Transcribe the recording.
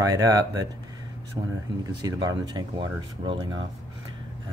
It up, but just want to, and you can see the bottom of the tank, water's rolling off.